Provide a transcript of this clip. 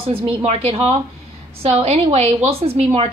Wilson's Meat Market haul. So anyway, Wilson's Meat Market.